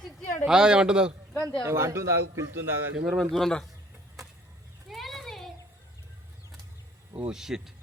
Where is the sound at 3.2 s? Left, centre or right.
Centre.